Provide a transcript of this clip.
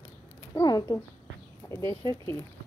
Pronto. Aí deixa aqui.